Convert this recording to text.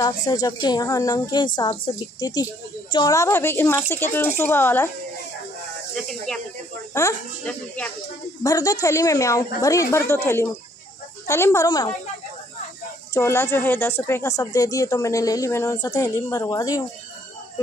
से, जबकि यहाँ नंग के हिसाब से बिकती थी। चौड़ा भाई मासी के सुबह वाला हाँ, भर दो थैली में, मैं आऊँ, भर दो थैली में, थैली में भरो, मैं आऊँ। चोला जो है 10 रुपये का सब दे दिए, तो मैंने ले ली, मैंने उनसे थैली में भरवा दी हूँ।